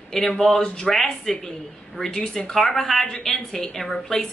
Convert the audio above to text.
It involves drastically reducing carbohydrate intake and replacing